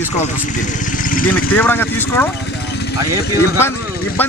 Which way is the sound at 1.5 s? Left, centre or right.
Centre.